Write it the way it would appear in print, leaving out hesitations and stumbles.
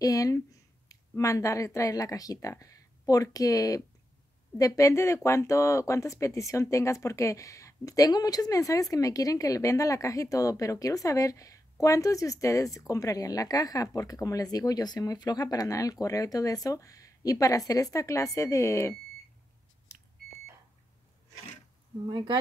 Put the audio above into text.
En mandar traer la cajita, porque depende de cuántas petición tengas, porque tengo muchos mensajes que me quieren que le venda la caja y todo, pero quiero saber cuántos de ustedes comprarían la caja, porque como les digo, yo soy muy floja para andar en el correo y todo eso, y para hacer esta clase de... Oh my God.